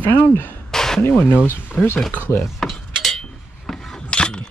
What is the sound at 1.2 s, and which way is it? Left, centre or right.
Speech, left.